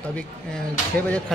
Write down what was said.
अभी 6 बजे।